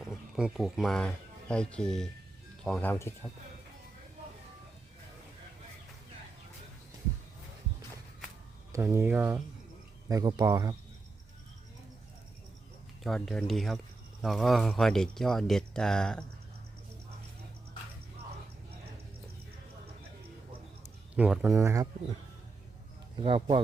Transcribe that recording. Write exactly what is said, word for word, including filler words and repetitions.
เพิ่งปลูกมาได้กี่สองสามอาทิตย์ครับ ตัวนี้ก็ ใบกระปอครับ ยอดเดินดีครับ เราก็ค่อยๆเด็ดยอดเด็ด หนวดมันนะครับ แล้วก็พวก